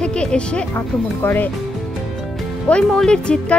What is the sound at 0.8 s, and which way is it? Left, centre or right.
Speech, left.